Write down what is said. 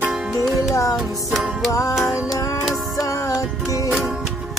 Nilang sawa na sa'kin.